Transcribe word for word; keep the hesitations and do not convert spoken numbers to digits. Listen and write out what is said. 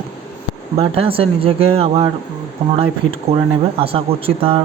But হ্যাঁ, সে নিজেকে আবার পুনরায় ফিট করে নেবে আশা করছি। তার।